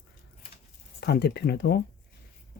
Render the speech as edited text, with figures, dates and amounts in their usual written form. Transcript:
반대편에도.